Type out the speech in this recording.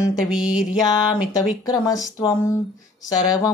वीर्यामितविक्रमस्त्वं सर्वं.